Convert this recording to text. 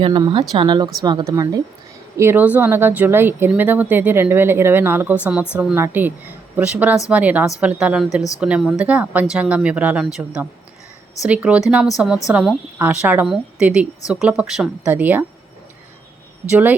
నమః. ఛానల్లోకి స్వాగతం అండి. ఈరోజు అనగా జూలై 8వ తేదీ 2024వ సంవత్సరం నాటి వృషభ రాశి వారి రాశి ఫలితాలను తెలుసుకునే ముందుగా పంచాంగం వివరాలను చూద్దాం. శ్రీ క్రోధినామ సంవత్సరము, ఆషాఢము, తిథి శుక్లపక్షం తదియ, జూలై.